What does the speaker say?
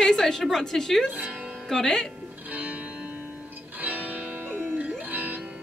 Okay, so I should have brought tissues. Got it.